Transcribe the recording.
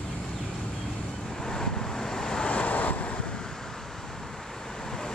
(no speech)